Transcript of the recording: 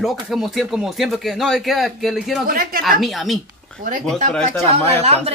Loca, como siempre, que no, es que le hicieron aquí. A mí. Por eso está pachado el alambre.